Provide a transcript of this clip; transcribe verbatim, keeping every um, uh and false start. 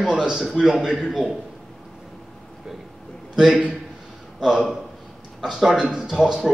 On us if we don't make people think. Uh, I started the Talks.